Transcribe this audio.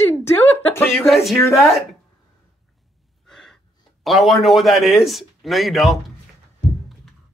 She doing? Can you guys hear that? I want to know what that is. No, you don't.